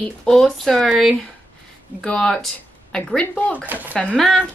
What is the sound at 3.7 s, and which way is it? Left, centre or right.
Speech, right.